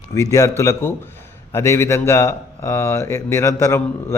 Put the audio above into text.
విద్యార్థులకు అదేవిధంగా నిరంతరం.